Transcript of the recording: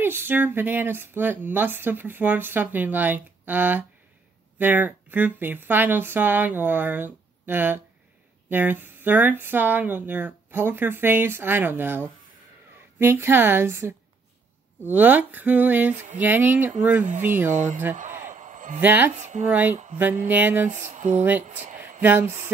Pretty sure Banana Split must have performed something like their groupie final song or their third song or their Poker Face, I don't know. Because look who is getting revealed. That's right, Banana Split themselves.